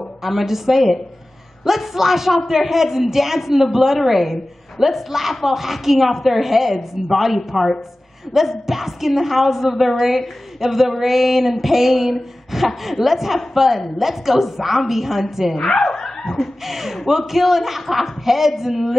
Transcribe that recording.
I'm gonna just say it. Let's slash off their heads and dance in the blood rain. Let's laugh while hacking off their heads and body parts. Let's bask in the howls of the rain and pain. Let's have fun. Let's go zombie hunting. We'll kill and hack off heads and